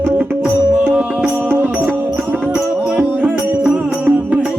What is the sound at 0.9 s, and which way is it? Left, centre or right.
Music, centre.